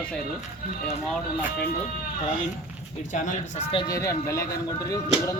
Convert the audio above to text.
అయ్యారు. ఇక మావాడు నా ఫ్రెండ్ ప్రవీణ్. ఈ ఛానల్కి సబ్స్క్రైబ్ చేయరు and bell icon కొట్టరు. దూరం.